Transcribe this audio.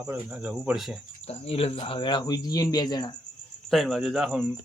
આપણે જવું પડશે. એટલે હવે હુઈ જઈએ ને બે જણા. 3 વાગે જાહો.